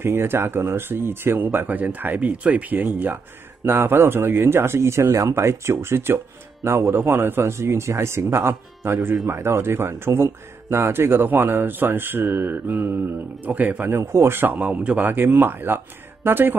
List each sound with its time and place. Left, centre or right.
0.0 s speech: right